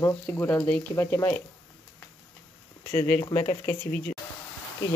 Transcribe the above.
Vão segurando aí que vai ter mais. Pra vocês verem como é que vai ficar esse vídeo. Aqui,